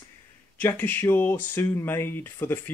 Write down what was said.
Jack Ashore soon made for the